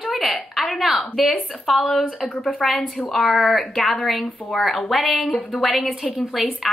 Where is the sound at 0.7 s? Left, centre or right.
Centre.